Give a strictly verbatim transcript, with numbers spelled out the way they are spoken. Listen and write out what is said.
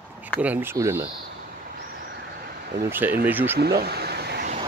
شكون راه المسؤول هنا؟ المسائل ما يجوش منا.